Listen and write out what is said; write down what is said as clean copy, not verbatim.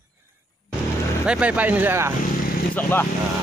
Lai pai-pai ni, Cak? Insyaallah.